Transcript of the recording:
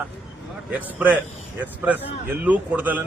Express ಎಲ್ಲೂ ಕೊಡ್ದಲೇ.